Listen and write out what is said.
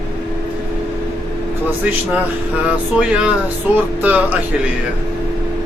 Класична соя, сорт Ахілія.